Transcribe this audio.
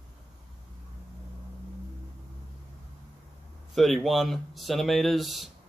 31 centimeters.